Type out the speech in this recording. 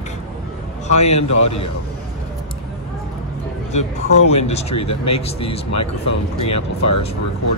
High-end audio. The pro industry that makes these microphone preamplifiers for recording.